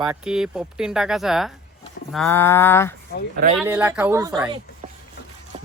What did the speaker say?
बाकी पोपटीन टाकायचा ना, राहिलेला कौल फ्राय.